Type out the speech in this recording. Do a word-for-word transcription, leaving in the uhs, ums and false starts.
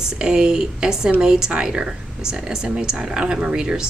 A S M A titer. Is that S M A titer? I don't have my readers.